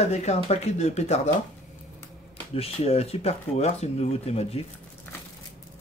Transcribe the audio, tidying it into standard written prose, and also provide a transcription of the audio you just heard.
Avec un paquet de pétardas de chez Super Power, c'est une nouveauté Magic.